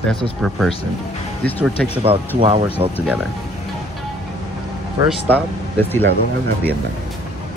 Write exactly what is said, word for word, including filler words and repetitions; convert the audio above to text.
Pesos per person. This tour takes about two hours altogether. First stop, Destiladora La Rienda.